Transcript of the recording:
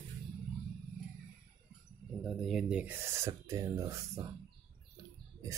तो ये देख सकते हैं दोस्तों।